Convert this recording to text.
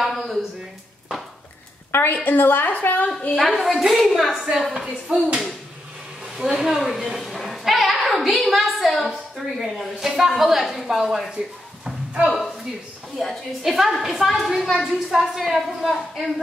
I'm a loser. All right, and the last round is... I can redeem myself with this food. Well, there's no redemption. Hey, I can redeem myself. It's 3 right now. If I, oh, I drink bottle of water too. Oh, juice. Yeah, juice. If I drink my juice faster and I put my